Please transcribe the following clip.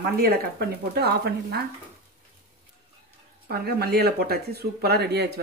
மல்லி இலை கட் பண்ணி போட்டு ஆஃப் பண்ணிடலாம். பாருங்கள், மல்லி இலை போட்டாச்சு. சூப்பராக ரெடி ஆயிடுச்சு.